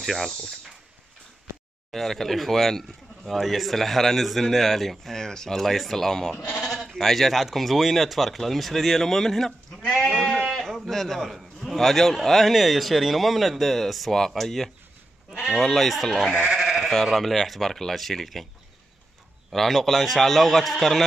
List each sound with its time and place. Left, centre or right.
0.0 s speech: centre
0.3 s speech: centre
1.9 s speech: centre
10.3 s sheep: centre
11.2 s speech: centre
15.3 s speech: centre
15.6 s speech: centre
19.5 s speech: centre